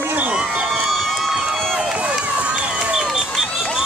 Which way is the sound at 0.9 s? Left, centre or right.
Centre.